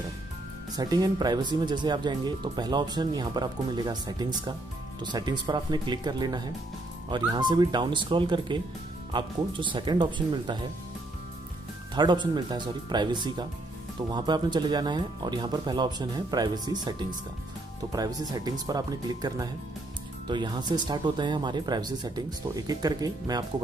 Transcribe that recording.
Setting and privacy में जैसे आप जाएंगे तो पहला ऑप्शन यहाँ पर आपको मिलेगा सेटिंग्स का, तो सेटिंग्स पर आपने क्लिक कर लेना है और यहाँ से भी डाउन स्क्रॉल करके आपको जो सेकंड ऑप्शन मिलता है, थर्ड ऑप्शन मिलता है सॉरी, प्राइवेसी का, तो वहां पर आपने चले जाना है और यहाँ पर पहला ऑप्शन है प्राइवेसी सेटिंग्स का, तो प्राइवेसी सेटिंग्स पर आपने क्लिक करना है। तो यहाँ से स्टार्ट होते हैं हमारे प्राइवेसी सेटिंग्स। तो एक एक करके मैं आपको